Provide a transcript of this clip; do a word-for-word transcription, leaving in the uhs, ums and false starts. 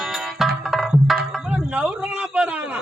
ரொம்ப நவுறானா பாரு அவன்.